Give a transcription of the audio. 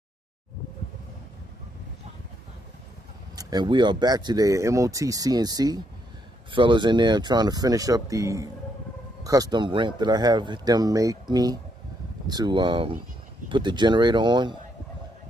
And we are back today at MOTCNC. Fellas in there trying to finish up the custom ramp that I have them make me to put the generator on.